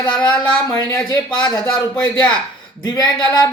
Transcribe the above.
महिन्याचे 5,000 रुपये द्या. दिव्यांगाला.